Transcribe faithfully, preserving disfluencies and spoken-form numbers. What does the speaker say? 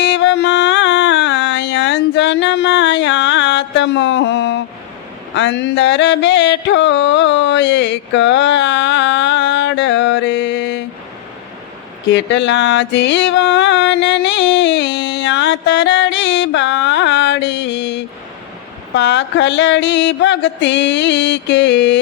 જીવમાં અંજન માયાત્મો, અંદર બેઠો એક આડ રે. કેટલા જીવનની આતરડી બાળી, પાખલડી ભક્તિ કે.